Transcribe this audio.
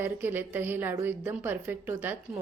तयार केले तर हे लाडू एकदम परफेक्ट होतात.